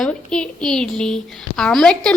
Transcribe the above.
Idli. Omelette.